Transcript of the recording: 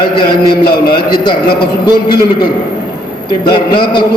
काय नियम लावला की धरणापासून 2 किलोमीटर, धरणापासून.